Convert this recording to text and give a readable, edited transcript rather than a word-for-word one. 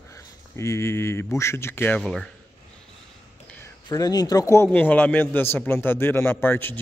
E bucha de Kevlar. Fernandinho, trocou algum rolamento dessa plantadeira na parte